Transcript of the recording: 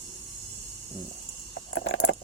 Ooh.